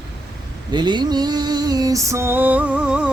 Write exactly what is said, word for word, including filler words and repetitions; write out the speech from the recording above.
Deli misali.